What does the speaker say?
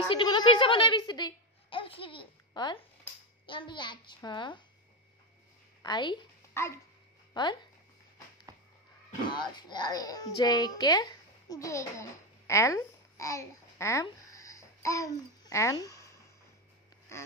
ABCD बोलो, फिर से बोलो ABCD। ABCD। और M B H। हाँ, आई। I। और J K। J K। L। L। M। M। N।